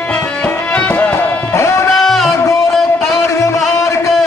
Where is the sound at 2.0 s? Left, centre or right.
Centre.